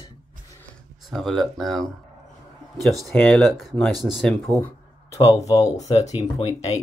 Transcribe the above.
Let's have a look now. Just here, look, nice and simple. 12 volt, 13.8